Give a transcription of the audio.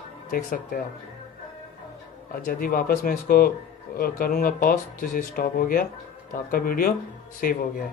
देख सकते हैं आप। और यदि वापस मैं इसको करूँगा पॉज तो इसे स्टॉप हो गया, तो आपका वीडियो सेव हो गया है।